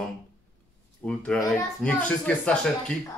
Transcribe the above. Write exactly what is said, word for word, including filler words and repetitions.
Ultra. Niech wszystkie saszetki.